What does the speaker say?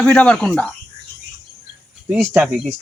আবার কোনটা? তুই স্টাফিক।